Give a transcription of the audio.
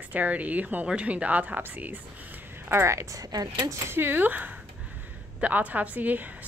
Dexterity when we're doing the autopsies. All right, and into the autopsy.